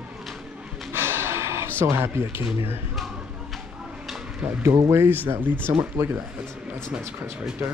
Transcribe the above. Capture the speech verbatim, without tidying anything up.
So happy I came here. Got doorways that lead somewhere. Look at that. That's, that's a nice crest right there.